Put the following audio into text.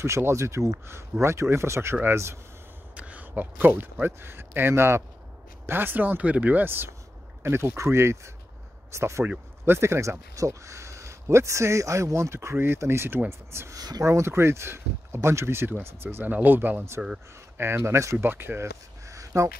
Which allows you to write your infrastructure as, well, code, right? And pass it on to AWS, and it will create stuff for you. Let's take an example. So let's say I want to create an EC2 instance, or I want to create a bunch of EC2 instances and a load balancer and an S3 bucket. Now,